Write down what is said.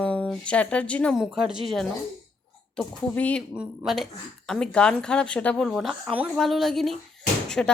চ্যাটার্জি না মুখার্জি যেন। তো খুবই মানে আমি গান খারাপ সেটা বলবো না, আমার ভালো লাগেনি সেটা।